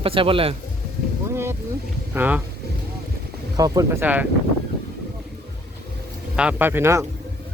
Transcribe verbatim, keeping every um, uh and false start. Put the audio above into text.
ไปใช้บนเลย บ่เห็น อ๋อ ขอบคุณภาษา ตามไปพี่น้อง